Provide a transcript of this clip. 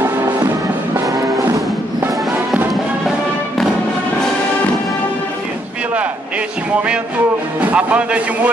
Desfila neste momento a banda de música.